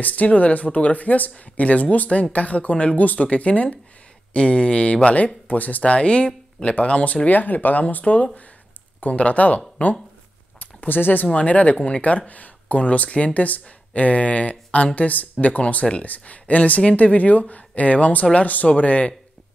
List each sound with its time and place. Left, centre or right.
0.0 s speech: left
5.5 s speech: left
7.2 s speech: left
10.9 s speech: left
11.3 s speech: left